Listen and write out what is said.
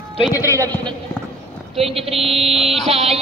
23, 23, sayang.